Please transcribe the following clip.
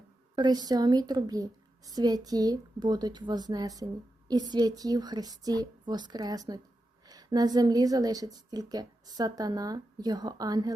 При сьомій трубі святі будуть вознесені, і святі в Христі воскреснуть. На землі залишиться тільки сатана, його ангели.